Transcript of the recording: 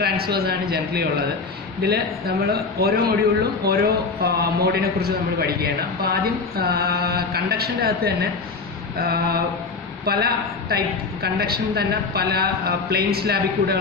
Transfers ആണ് generally ഉള്ളത്. ഇതിൽ നമ്മൾ ഓരോ മൊഡ്യൂളിലും ഓരോ മോഡിനെ കുറിച്ച് നമ്മൾ പഠിക്കുകയാണ്. അപ്പോൾ ആദ്യം കണ്ടക്ഷന്റെ അകത്ത് തന്നെ പല ടൈപ്പ് കണ്ടക്ഷൻ തന്നെ പല പ്ലെയിൻ സ്ലാബിൽ കൂടെ.